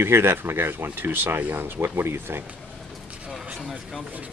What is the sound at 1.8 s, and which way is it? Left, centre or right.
Speech, right.